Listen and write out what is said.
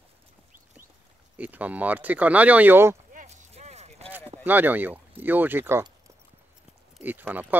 Itt van Marcika. Nagyon jó! Nagyon jó. Józsika. Itt van a